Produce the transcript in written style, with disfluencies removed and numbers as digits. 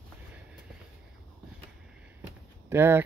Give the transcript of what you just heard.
Deck.